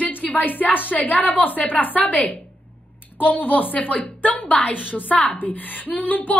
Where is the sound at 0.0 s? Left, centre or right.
Left.